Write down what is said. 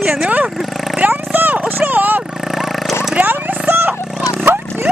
Nå! Bremsa og slå av! Bremsa! Fuck you!